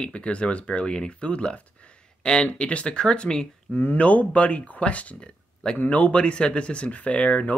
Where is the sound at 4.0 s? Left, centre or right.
Left.